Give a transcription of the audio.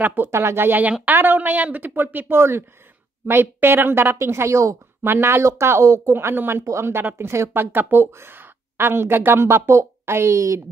Po talaga yan. Yung araw na yan, beautiful people, may perang darating sa'yo. Manalo ka o kung ano man po ang darating sa'yo pagka po ang gagamba po ay.